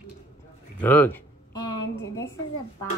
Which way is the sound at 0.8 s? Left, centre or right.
Centre.